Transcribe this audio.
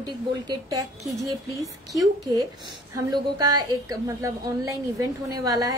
बोल के टैग कीजिए प्लीज, क्योंकि हम लोगों का एक मतलब ऑनलाइन इवेंट होने वाला है।